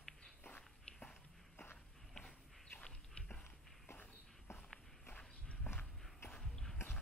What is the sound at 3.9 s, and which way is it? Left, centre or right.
Walk, left.